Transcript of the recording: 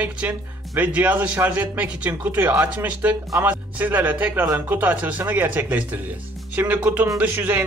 İçin ve cihazı şarj etmek için kutuyu açmıştık ama sizlerle tekrardan kutu açılışını gerçekleştireceğiz. Şimdi kutunun dış yüzeyinde